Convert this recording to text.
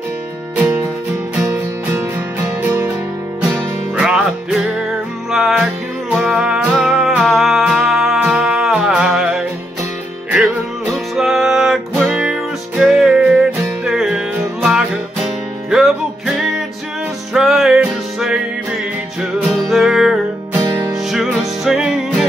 Right there in black and white. It looks like we were scared to death, like a couple kids just trying to save each other. Should have seen it.